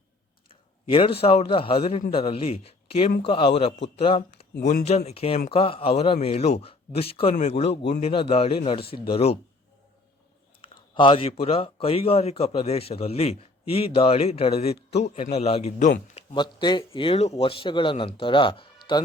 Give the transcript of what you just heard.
2018ರಲ್ಲಿ ಖೇಮ್ಕಾ ಅವರ ಪುತ್ರ ಗುಂಜನ್ ಖೇಮ್ಕಾ ಅವರ ಮೇಲೂ ದುಷ್ಕರ್ಮಿಗಳು ಗುಂಡಿನ ದಾಳಿ ನಡೆಸಿದ್ದರು. ಹಾಜಿಪುರ ಕೈಗಾರಿಕಾ ಪ್ರದೇಶದಲ್ಲಿ ಈ ದಾಳಿ ನಡೆದಿತ್ತು ಎನ್ನಲಾಗಿದ್ದು, ಮತ್ತೆ 7 ವರ್ಷಗಳ ನಂತರ.